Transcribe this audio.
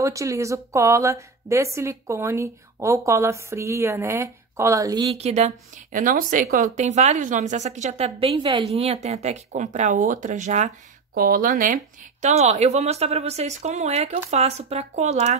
Eu utilizo cola de silicone ou cola fria, né? Cola líquida. Eu não sei qual, tem vários nomes. Essa aqui já tá bem velhinha, tem até que comprar outra já, cola, né? Então, ó, eu vou mostrar pra vocês como é que eu faço pra colar.